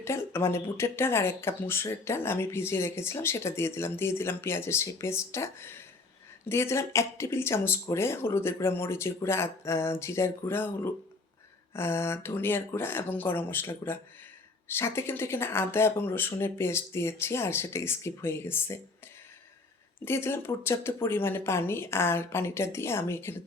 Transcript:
ডাল মানে বুটের ডাল আর ১ কাপ মুসুরের ডাল আমি ভিজিয়ে রেখেছিলাম, সেটা দিয়ে দিলাম। দিয়ে দিলাম পেঁয়াজের সেই পেস্টটা। দিয়ে দিলাম ১ টেবিল চামচ করে হলুদের গুঁড়া, মরিচের গুঁড়া, জিরার গুঁড়া, ধনিয়ার গুঁড়া এবং গরম মশলা গুঁড়া। সাথে কিন্তু এখানে আদা এবং রসুনের পেস্ট দিয়েছি, আর সেটা স্কিপ হয়ে গেছে। দিয়ে দিলাম পর্যাপ্ত পরিমাণে পানি, আর পানিটা দিয়ে আমি এখানে